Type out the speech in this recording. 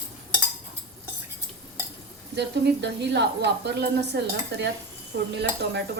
जर तुम्ही दही वापरलं नसेल ना, तर यात फोडणीला टोमॅटो.